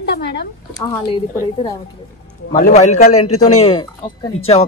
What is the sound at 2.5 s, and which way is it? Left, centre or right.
Speech, left.